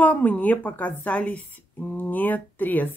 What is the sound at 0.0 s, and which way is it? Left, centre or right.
A woman's voice, left.